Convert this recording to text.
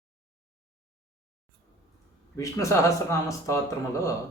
Vishnu Sahasranama స్తోత్రములో.